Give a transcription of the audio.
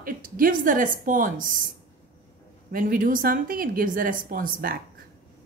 It gives the response. When we do something, it gives the response back.